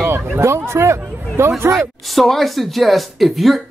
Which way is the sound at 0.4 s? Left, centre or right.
Right.